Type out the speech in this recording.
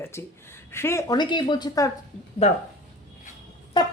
গেছে। সে অনেকেই বলছে তার দাও।